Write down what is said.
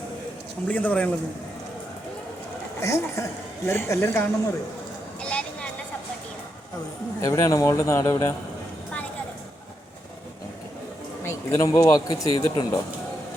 അമ്പിളിക്ക് എന്താ പറയാനുള്ളത്? എല്ലാവരും കാണണമെന്ന് പറയും. എല്ലാവരും കാണാൻ സപ്പോർട്ട് ചെയ്യണം. അതെ. എവിടെയാണ് മോളുടെ നാട്? എവിടെയാ? പാലക്കാട്. ഇതിനു മുമ്പ് വർക്ക് ചെയ്തിട്ടുണ്ടോ?